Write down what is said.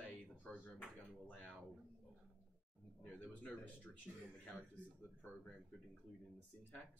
Say the program was going to allow, there was no restriction on the characters that the program could include in the syntax.